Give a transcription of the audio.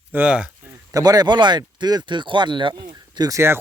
เออ แต่บ่ได้พอร้อย ถือค้อนแล้ว ถือแส